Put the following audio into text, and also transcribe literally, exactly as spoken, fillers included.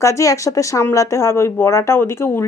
কাজই একসাথে সামলাতে হবে। ওই বড়াটা ওদিকে উল।